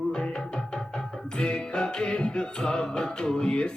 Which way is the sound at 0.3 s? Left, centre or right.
Left.